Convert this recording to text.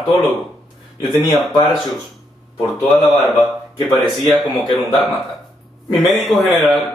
Dermatólogo. Yo tenía parchos por toda la barba que parecía como que era un dálmata. Mi médico general